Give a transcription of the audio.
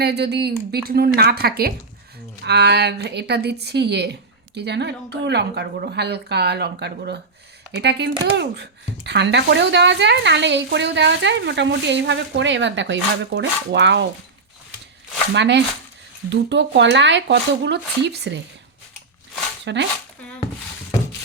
যদি বিট নুন না থাকে। আর এটা দিচ্ছি ইয়ে কি জানো, একটু লঙ্কার গুঁড়ো, হালকা লঙ্কার গুঁড়ো। এটা কিন্তু ঠান্ডা করেও দেওয়া যায়, নাহলে এই করেও দেওয়া যায়। মোটামুটি এইভাবে করে এবার দেখো, এইভাবে করে, ওয়াও, মানে দুটো কলায় কতগুলো চিপস রে শোনাই। হ্যাঁ।